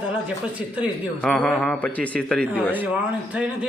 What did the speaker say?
લાગશે 25-30 દિવસ. હા હા હા 25થી 30 દિવસ. હજી વાવણી થઈ નથી.